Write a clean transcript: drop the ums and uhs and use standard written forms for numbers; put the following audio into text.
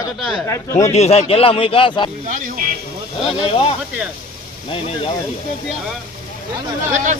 શું થયું સાહેબ? કેટલા મૂક્યા? નહીં નહીં, જવા દો.